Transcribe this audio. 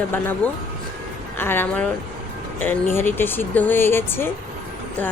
বানাবো। আর আমার নিহারিটা সিদ্ধ হয়ে গেছে। তো।